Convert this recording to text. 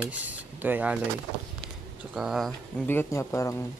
Guys, ito ay alloy. Tsaka, yung bigat niya parang